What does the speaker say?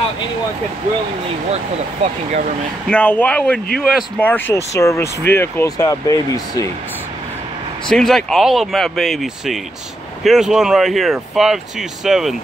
Anyone could willingly work for the fucking government. Now, why would U.S. Marshal Service vehicles have baby seats? Seems like all of them have baby seats. Here's one right here, 527.